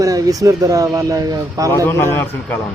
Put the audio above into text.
మన విష్ణుర్ దొర వాళ్ళ పాలన నల్ల నరసింహ కాలం.